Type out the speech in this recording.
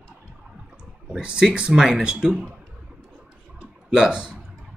હવે 6 minus 2 plus.